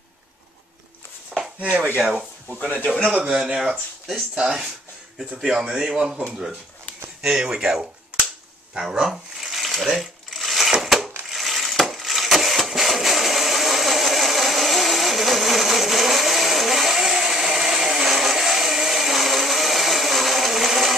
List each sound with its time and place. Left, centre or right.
1.3 s chopping: centre
2.0 s a man's voice: centre
3.2 s a man's voice: right
7.2 s a man's voice: centre
8.1 s cap gun: right
8.7 s shuffling cards: centre
9.9 s coin: centre
10.8 s a sound: centre
11.2 s engine: centre